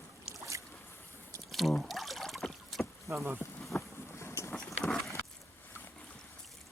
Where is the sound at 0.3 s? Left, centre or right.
Right.